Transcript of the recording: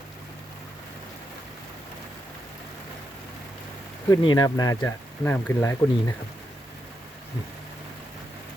คืนนี้นะครับน่าจะน้ำขึ้นหลายกว่านี้นะครับ